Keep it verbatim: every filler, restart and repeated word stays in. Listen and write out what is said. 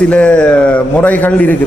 சில முறைகள் இருக்குது.